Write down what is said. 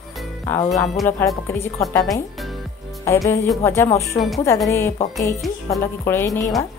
ଆଉ ଆମ୍ବୁଲ ଫାଳେ ପକାଇ ଦେଇଛି ଖଟା ପାଇଁ। ଆଉ ଏବେ ଯେଉଁ ଭଜା ମସରୁମକୁ ତା ଦେହରେ ପକାଇକି ଭଲକି ଗୋଳେଇ ନେଇବା।